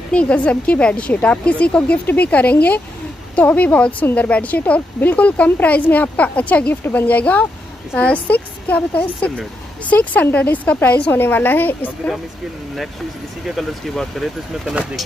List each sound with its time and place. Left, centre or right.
0.1 s a woman's voice: centre
11.1 s a woman's voice: left
13.6 s speech: centre